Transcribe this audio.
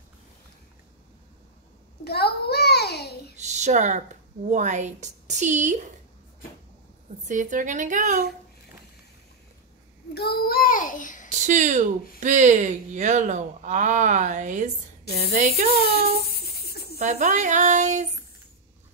Go away. Sharp white teeth. Let's see if they're going to go. Go away. Two big yellow eyes. There they go. Bye-bye, eyes.